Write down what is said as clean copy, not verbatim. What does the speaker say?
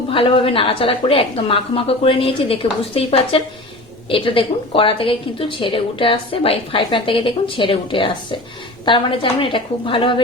ভালোভাবে নাড়াচাড়া করে একদম মাখো মাখো করে নিয়েছি, দেখে বুঝতেই পারছেন। এটা দেখুন কড়া থেকে কিন্তু ছেড়ে উঠে আসছে, বা এই ফ্রাই প্যান থেকে দেখুন ছেড়ে উঠে আসছে। তার মানে জানবেন এটা খুব ভালোভাবে।